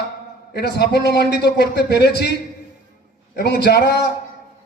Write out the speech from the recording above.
এটা সাফল্যমণ্ডিত করতে পেরেছি এবং যারা।